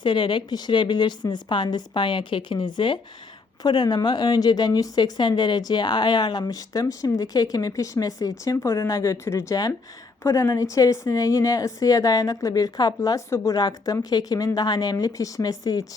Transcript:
Sererek pişirebilirsiniz pandispanya kekinizi. Fırınımı önceden 180 dereceye ayarlamıştım. Şimdi kekimi pişmesi için fırına götüreceğim. Fırının içerisine yine ısıya dayanıklı bir kapla su bıraktım, kekimin daha nemli pişmesi için.